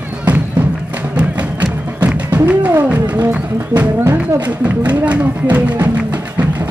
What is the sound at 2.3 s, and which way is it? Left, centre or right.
Music, right.